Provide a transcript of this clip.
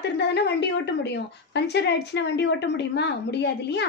இருந்தா தானே வண்டி ஓட்ட முடியும். பஞ்சர் ஆயிடுச்சுன்னா வண்டி ஓட்ட முடியுமா? முடியாது இல்லையா?